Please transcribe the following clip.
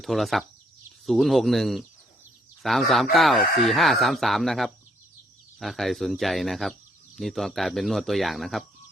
โทรศัพท์ 061-339-4533 นะครับ ถ้าใครสนใจนะครับ นี่ตัวการเป็นนวดตัวอย่างนะครับ